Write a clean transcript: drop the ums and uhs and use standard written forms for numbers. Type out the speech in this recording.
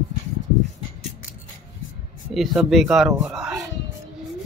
ये सब बेकार हो रहा है।